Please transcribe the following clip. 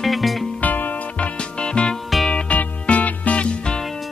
(no speech)